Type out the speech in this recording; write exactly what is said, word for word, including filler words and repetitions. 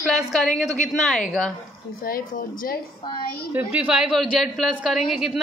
Plus करेंगे तो कितना आएगा? फाइव और Z. Fifty five और जेड प्लस करेंगे कितना?